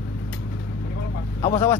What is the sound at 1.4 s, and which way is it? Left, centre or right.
Speech, centre.